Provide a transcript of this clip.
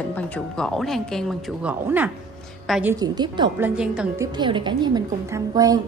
Bằng trụ gỗ, lan can bằng trụ gỗ nè. Và di chuyển tiếp tục lên gian tầng tiếp theo để cả nhà mình cùng tham quan.